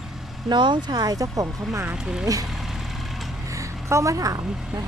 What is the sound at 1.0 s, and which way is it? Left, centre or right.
Speech, right.